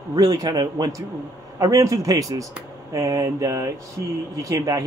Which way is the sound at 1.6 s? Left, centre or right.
Right.